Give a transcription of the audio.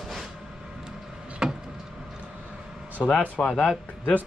So that's why this